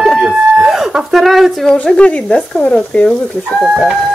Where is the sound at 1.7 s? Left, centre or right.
Left.